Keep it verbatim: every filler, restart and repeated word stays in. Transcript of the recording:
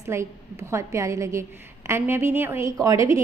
Like बहुत प्यारे लगे। एंड मैं अभी इन्हें एक ऑर्डर भी।